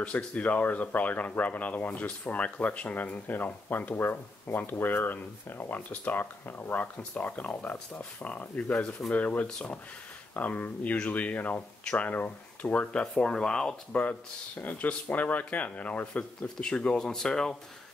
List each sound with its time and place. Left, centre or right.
0.0 s speech: left
3.9 s speech: left
11.8 s speech: centre
12.1 s speech: left
13.1 s speech: centre
13.9 s speech: left
16.5 s speech: centre